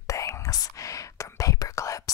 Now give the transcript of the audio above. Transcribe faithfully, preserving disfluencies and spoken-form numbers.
Things, from paper clips.